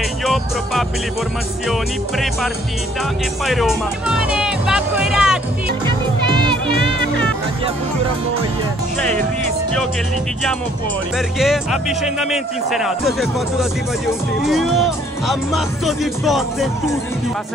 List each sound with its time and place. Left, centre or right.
0.2 s music: centre
1.7 s speech: centre
5.9 s music: centre
11.1 s speech: centre